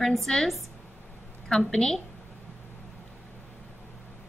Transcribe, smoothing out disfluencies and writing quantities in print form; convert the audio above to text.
Preferences, Company.